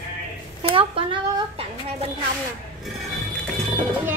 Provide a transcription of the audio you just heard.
Cái gốc của nó có góc cạnh hai bên hông nè. Mình có.